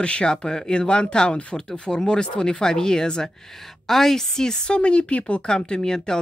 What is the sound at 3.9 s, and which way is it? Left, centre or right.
A woman's voice, centre.